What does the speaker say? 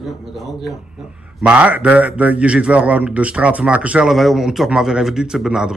Ja, met de hand, ja. Maar je ziet wel gewoon de stratenmaker zelf, hè, om toch maar weer even die te benadrukken.